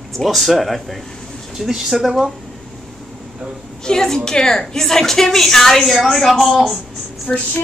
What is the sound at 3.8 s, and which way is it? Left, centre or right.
A woman's voice, centre.